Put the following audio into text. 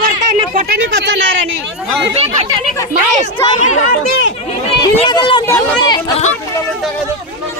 కొట్టనీకి వస్తున్నారని. మా ఇష్టం.